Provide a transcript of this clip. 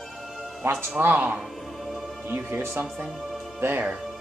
What's wrong? Do you hear something? There.